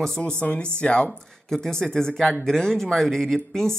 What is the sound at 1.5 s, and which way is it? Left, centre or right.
Speech, centre.